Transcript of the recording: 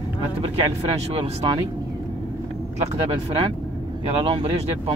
غتبركي على ال frein شوية الوسطاني، طلق دابا ال frein، يلا l'embrayage دير pas.